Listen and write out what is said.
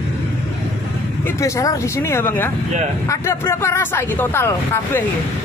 Ini best seller di sini ya, Bang ya? Ya. Ada berapa rasa ini total kabeh ini?